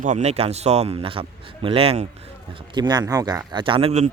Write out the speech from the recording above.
พร้อมในการซ้อมนะครับ มื้อแลงนะครับ ทีมงานเฮากะอาจารย์นักดน